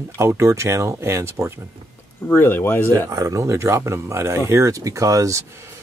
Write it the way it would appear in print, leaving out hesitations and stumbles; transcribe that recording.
Outdoor Channel, and Sportsman. Really? Why is that? I don't know. They're dropping them. I hear it's because